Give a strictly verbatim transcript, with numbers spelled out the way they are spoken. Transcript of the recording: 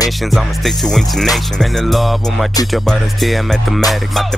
Missions, I'ma stick to intonation. Been in love with my tutor, but I still mathematics.